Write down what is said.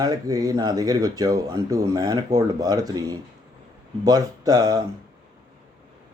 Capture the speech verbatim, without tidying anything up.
ఇన్నాళ్ళకి నా దగ్గరికి వచ్చావు అంటూ మేనకోడలు భారతిని భర్త.